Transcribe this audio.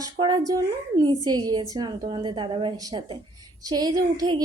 করার জন্য নিচে গিয়েছিলাম তোমাদের দাদাভাইয়ের সাথে। সেই যে উঠে।